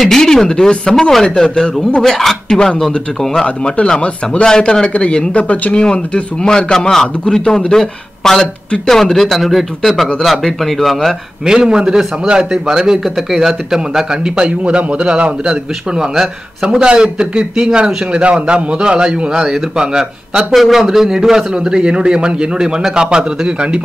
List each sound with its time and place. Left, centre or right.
0.0 s a man's voice: centre
2.0 s a man's voice: centre
4.0 s speech: left
5.8 s a man's voice: left; by 11.1 s centre
11.4 s a man's voice: centre
14.6 s a man's voice: right
20.5 s a man's voice: centre; by 23.8 s right